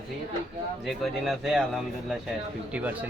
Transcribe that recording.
যে কয়দিন আছে আলহামদুলিল্লাহ শেষ, 50%।